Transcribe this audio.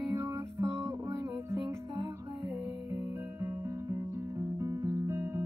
Your fault when you think that way.